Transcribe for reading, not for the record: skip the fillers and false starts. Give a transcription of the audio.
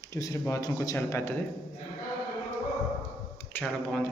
చూసారు, బాత్రూమ్ కూడా చాలా పెద్దది, చాలా బాగుంది.